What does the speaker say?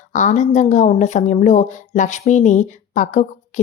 ఆనందంగా ఉన్న సమయంలో లక్ష్మిని పక్కకు.